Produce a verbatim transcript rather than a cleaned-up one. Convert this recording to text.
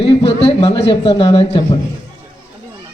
తెలియకపోతే మళ్ళీ చెప్తాను నాన్న అని చెప్పండి.